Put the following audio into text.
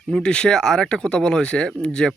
নোটিশে আর একটা কথা বলা হয়েছে যে